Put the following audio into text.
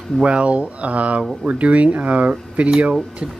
Well, we're doing a video